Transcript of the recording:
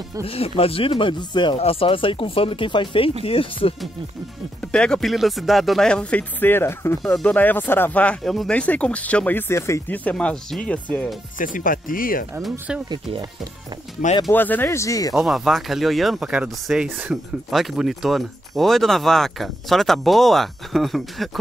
Imagine, mãe do céu. A senhora sair com fama de quem faz feitiço. Pega o apelido da cidade, Dona Eva Feiticeira. Dona Eva Saravá. Eu nem sei como que se chama isso, se é feitiço, se é magia, se é simpatia. Eu não sei o que que é essa. Mas é boas energias. Ó uma vaca ali olhando pra cara dos seis. Olha que bonitona. Oi, dona Vaca. A senhora tá boa?